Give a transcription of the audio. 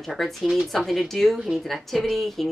Shepherds. He needs something to do. He needs an activity. He